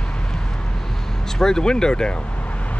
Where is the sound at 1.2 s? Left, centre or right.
Centre.